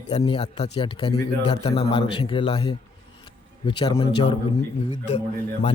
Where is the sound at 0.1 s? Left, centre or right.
Left.